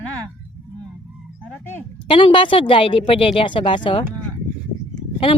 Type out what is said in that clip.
Na. Arate. Kanang baso dai, di pwede diya sa baso. Kanang.